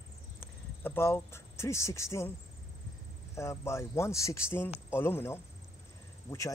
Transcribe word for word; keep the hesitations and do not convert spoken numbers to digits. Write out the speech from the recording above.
About three sixteen uh, by one sixteen aluminum, which I